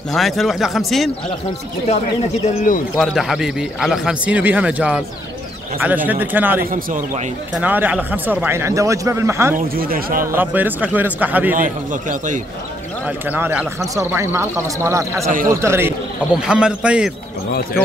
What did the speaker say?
نهاية الوحدة 50؟ على 50. متابعينك يدلون. ورده حبيبي على 50 وبيها مجال. على شقد الكناري؟ 45. كناري على 45. عنده وجبة بالمحل؟ موجودة ان شاء الله. ربي يرزقك ويرزقه حبيبي. الله يحفظك يا طيب. هاي الكناري على 45 مع القفص مالات حسن. فول تغريد. أبو محمد الطيب.